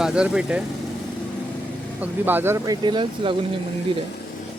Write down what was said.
बाजारपेठ आहे, अगदी बाजारपेठेलाच लागून हे मंदिर आहे.